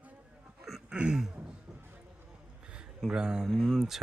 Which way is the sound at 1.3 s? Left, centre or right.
Right.